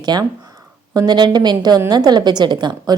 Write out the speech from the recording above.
1-2 minute ഒന്ന് തിളപ്പിച്ചെടുക്കാം.